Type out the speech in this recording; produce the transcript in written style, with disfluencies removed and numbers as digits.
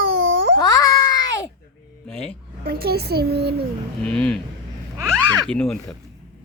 เฮ้ย ไหน มันแค่สีมือหนู เป็นที่นู่นครับ